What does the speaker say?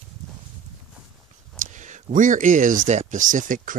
Where is that Pacific